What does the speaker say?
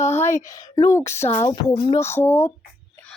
ให้ลูกสาวผมนะครับ